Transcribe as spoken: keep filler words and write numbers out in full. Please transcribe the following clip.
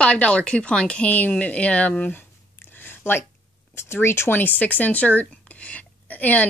five dollar coupon came in like three twenty-six insert, and